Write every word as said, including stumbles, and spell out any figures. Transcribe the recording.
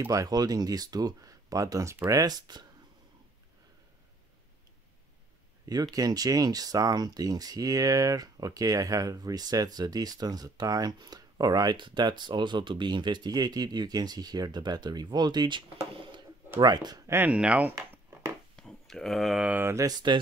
By holding these two buttons pressed, you can change some things here. Okay, I have reset the distance, the time. All right, that's also to be investigated. You can see here the battery voltage. Right, and now uh, let's test.